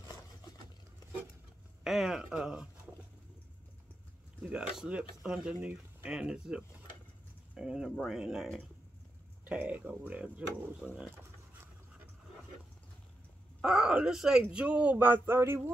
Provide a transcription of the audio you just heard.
And you got slips underneath and the zipper and the brand name tag over there, Joules and that. Oh, this ain't Jewel by 31.